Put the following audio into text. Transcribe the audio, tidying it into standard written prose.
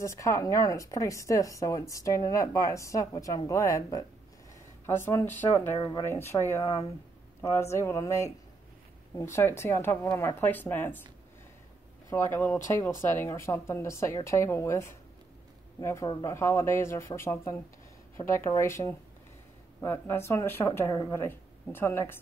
This cotton yarn is pretty stiff, so it's standing up by itself, which I'm glad, but I just wanted to show it to everybody and show you what I was able to make, and show it to you on top of one of my placemats for like a little table setting or something to set your table with, you know, for the holidays or for something, for decoration. But I just wanted to show it to everybody. Until next